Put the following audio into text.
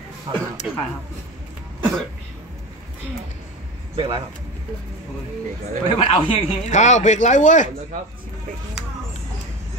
ครับขายครับ เบรกอะไรครับ เฮ้ยมันเอาอย่างนี้ อ้าว break ride เว้ย แล้วครับ